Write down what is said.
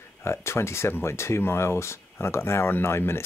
at 27.2 miles, and I've got an hour and 9 minutes.